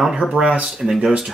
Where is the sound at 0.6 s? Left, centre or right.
Centre.